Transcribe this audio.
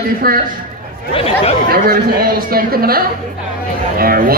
Fresh? Y'all ready for all the stuff coming out? All right.